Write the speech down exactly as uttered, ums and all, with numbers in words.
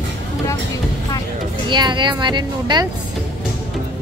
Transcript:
पूरा व्यू। ये आ गए हमारे नूडल्स।